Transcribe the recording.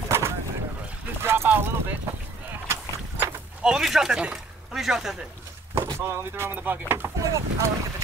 Just drop out a little bit. Oh, let me drop that thing. Let me drop that thing. Hold on, let me throw him in the bucket. Oh my god. Oh, let me get the